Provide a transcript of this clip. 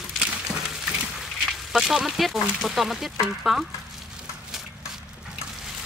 បន្ទាប់មកទៀតប៉េងប៉ោះ។